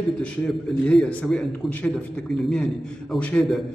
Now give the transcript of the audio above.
الشاب اللي هي سواء تكون شهادة في التكوين المهني أو شهادة.